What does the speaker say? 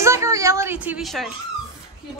It's like a reality TV show.